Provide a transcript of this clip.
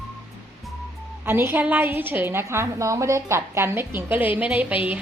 อันนี้แค่ไล่เฉยๆนะคะ น้องไม่ได้กัดกันแม่กิ่งก็เลยไม่ได้ไป